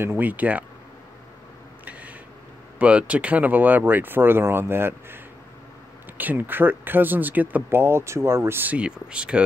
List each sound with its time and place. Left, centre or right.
0.2 s speech: centre
1.9 s a sound: centre
2.8 s speech: centre
8.7 s speech: centre